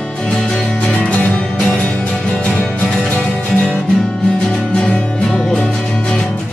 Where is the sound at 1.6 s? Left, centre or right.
Centre.